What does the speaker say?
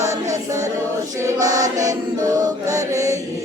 ಹೆಸರು ಶಿವನೆಂದು ಕರೆಯಿರಿ.